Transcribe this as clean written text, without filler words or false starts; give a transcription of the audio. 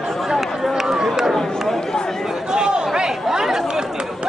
Right.